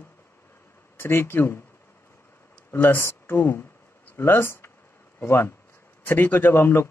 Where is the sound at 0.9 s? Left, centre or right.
Left.